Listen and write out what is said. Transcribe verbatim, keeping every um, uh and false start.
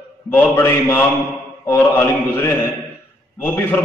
बहुत बड़े इमाम और आलिम गुजरे हैं, वो भी।